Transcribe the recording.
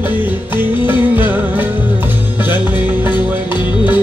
लीतिना जलैवरी।